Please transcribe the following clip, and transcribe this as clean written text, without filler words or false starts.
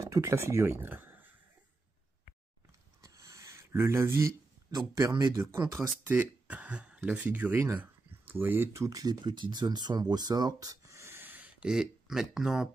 Toute la figurine. Le lavis donc permet de contraster la figurine. Vous voyez, toutes les petites zones sombres sortent. Et maintenant,